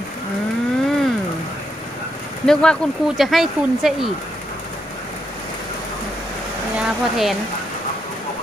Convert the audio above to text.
นึกว่าคุณครูจะให้ทุนซะอีก นี่นะคะพ่อแทน